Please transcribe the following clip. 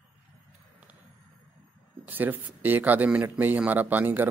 सिर्फ एक आधे मिनट में ही हमारा पानी गर्म।